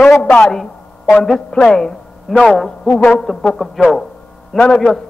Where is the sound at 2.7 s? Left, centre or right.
Left.